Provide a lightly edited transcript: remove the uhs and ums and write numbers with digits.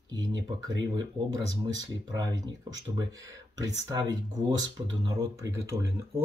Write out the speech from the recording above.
И непокоривый образ мыслей праведников, чтобы представить Господу народ приготовленный.